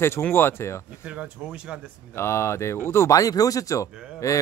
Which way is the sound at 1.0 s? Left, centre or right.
Centre.